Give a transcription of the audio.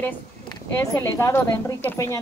Es el legado de Enrique Peña.